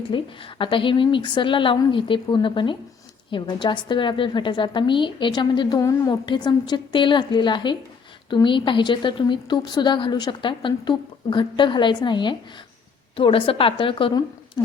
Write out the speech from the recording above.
घेतले. आता हे मी मिक्सरला लावून घेते पूर्णपणे. हे बघा, जास्त वेळ आपल्याला भेटायचा. आता मी याच्यामध्ये 2 मोठे चमचे तेल घातलेलं आहे. तुम्ही पाहिजे तर तुम्ही तूपसुद्धा घालू शकता, पण तूप घट्ट घालायचं नाही आहे, थोडंसं पातळ करून.